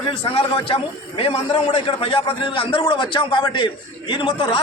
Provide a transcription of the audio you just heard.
సంఘాలుగా వచ్చాము. మేమందరం కూడా ఇక్కడ ప్రజాప్రతినిధులు అందరూ కూడా వచ్చాము. కాబట్టి దీన్ని మొత్తం.